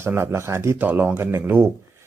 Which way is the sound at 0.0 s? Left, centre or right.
Right.